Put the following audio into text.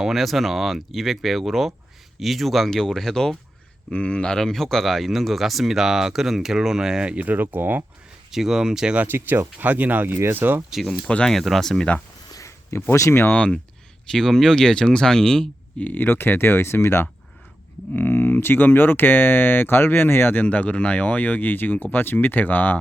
차원에서는 200, 100으로 2주 간격으로 해도 나름 효과가 있는 것 같습니다. 그런 결론에 이르렀고 지금 제가 직접 확인하기 위해서 지금 포장에 들어왔습니다. 보시면 지금 여기에 정상이 이렇게 되어 있습니다. 지금 이렇게 갈변해야 된다 그러나요? 여기 지금 꽃받침 밑에가.